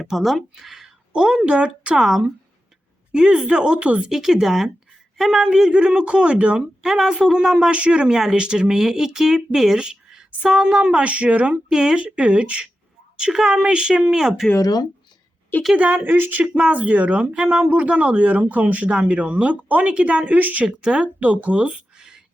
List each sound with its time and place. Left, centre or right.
0.0 s speech: centre; by 2.0 s right
3.1 s speech: centre
4.1 s a man's voice: centre
6.8 s speech: centre
11.0 s speech: right
11.7 s a woman's voice: centre
15.7 s speech: right
16.0 s speech: right
16.4 s speech: right
20.7 s speech: centre
21.2 s speech: right
21.9 s a sound: centre